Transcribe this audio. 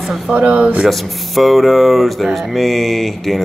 Some photos. We got some photos. There's me. Dana.